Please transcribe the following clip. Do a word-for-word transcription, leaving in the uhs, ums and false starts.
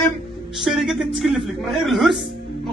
الشركة كتكلف لك من غير الهرس.